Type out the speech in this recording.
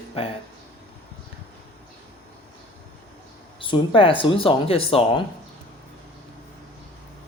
8 080272